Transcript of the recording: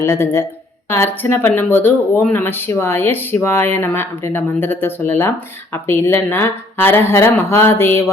நல்லதுங்க. அர்ச்சனை பண்ணும்போது ஓம் நம சிவாய சிவாய நம அப்படின்ற மந்திரத்தை சொல்லலாம். அப்படி இல்லைன்னா ஹரஹர மகாதேவா.